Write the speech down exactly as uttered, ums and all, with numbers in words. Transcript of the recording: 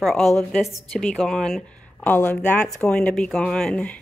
For all of this to be gone. All of that's going to be gone.